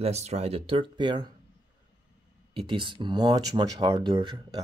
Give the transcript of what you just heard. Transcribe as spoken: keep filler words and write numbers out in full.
Let's try the third pair. It is much, much harder.